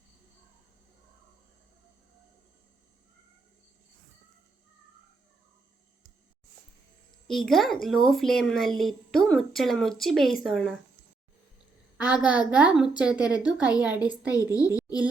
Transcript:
ಈಗ ಲೋ ಫ್ಲೇಮ್ನಲ್ಲಿಟ್ಟು ಮುಚ್ಚಳ ಮುಚ್ಚಿ ಬೇಯಿಸೋಣ. ಆಗಾಗ ಮುಚ್ಚಳ ತೆರೆದು ಕೈ ಆಡಿಸ್ತಾ ಇರಿ. ಇಲ್ಲ.